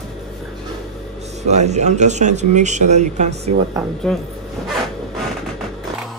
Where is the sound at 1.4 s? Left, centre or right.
Right.